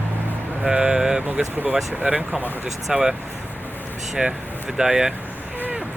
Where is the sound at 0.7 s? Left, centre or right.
Centre.